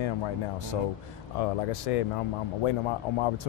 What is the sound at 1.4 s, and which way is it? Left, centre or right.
Speech, left.